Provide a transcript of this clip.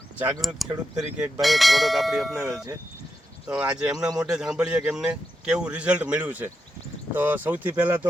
જાગૃત ખેડૂત તરીકે એક ભાઈ એક પ્રોડક્ટ આપણી અપનાવેલ છે, તો આજે એમના મોઢે જ સાંભળીએ કે એમને કેવું રિઝલ્ટ મળ્યું છે. તો સૌથી પહેલાં તો